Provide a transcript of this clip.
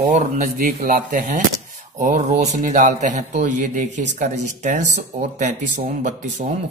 और नजदीक लाते हैं और रोशनी डालते हैं तो ये देखिए इसका रेजिस्टेंस और 33 ओम 32 ओम।